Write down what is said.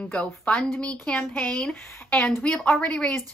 GoFundMe campaign, and we have already raised